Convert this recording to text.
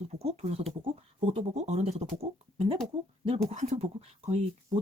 보고 돌려서도 보고 보고 또 보고 어른 돼서도 보고 맨날 보고 늘 보고 항상 보고 거의.